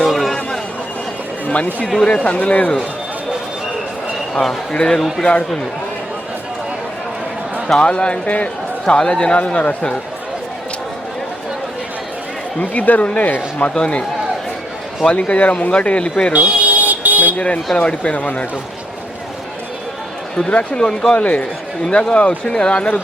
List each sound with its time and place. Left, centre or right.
0.0 s a sound: centre
1.5 s speech: left
4.7 s speech: centre
4.9 s speech: centre
7.8 s speech: centre
12.5 s speech: left
15.1 s speech: left
16.3 s vehicle: right
17.3 s speech: left
20.5 s speech: left
21.2 s speech: left